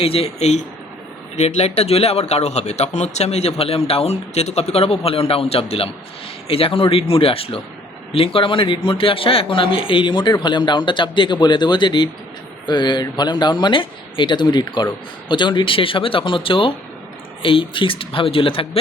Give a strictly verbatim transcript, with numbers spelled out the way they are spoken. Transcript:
এই যে এই রেড লাইটটা জ্বলে আবার গাঢ় হবে, তখন হচ্ছে আমি এই যে ভলিউম ডাউন যেহেতু কপি করাবো, ভলিউম ডাউন চাপ দিলাম। এই যে এখন ও রিড মোডে আসলো। ব্লিঙ্ক করা মানে রিড মোডে আসা। এখন আমি এই রিমোটের ভলিউম ডাউনটা চাপ দিয়ে একে বলে দেবো যে read volume down মানে এইটা তুমি রিড করো। ও যখন রিড শেষ হবে তখন হচ্ছে ও এই ফিক্সডভাবে জ্বলে থাকবে।